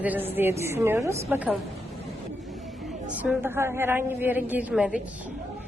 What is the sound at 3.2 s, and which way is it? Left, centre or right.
A woman's voice, centre.